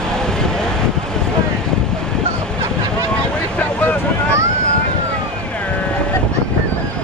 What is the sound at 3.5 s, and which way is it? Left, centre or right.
Boat, centre.